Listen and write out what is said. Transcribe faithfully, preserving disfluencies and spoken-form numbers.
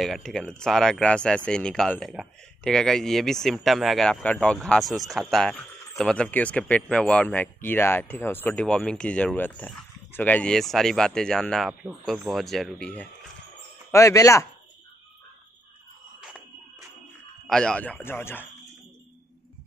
ठीक है ना, सारा ग्रास ऐसे ही निकाल देगा, ठीक है। ये भी सिम्टम है, अगर आपका डॉग घास उस खाता है तो मतलब कि उसके पेट में वर्म है, कीड़ा है, ठीक है, उसको डिवॉर्मिंग की ज़रूरत है। सो गाइस ये सारी बातें जानना आप लोग को बहुत ज़रूरी है। ओए बेला, आ जाओ आ जाओ आ जाओ आ जाओ।